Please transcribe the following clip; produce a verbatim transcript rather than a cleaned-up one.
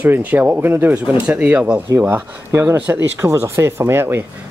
Inch, yeah, what we're going to do is we're going to take the, oh well, you are, you're going to take these covers off here for me, aren't we?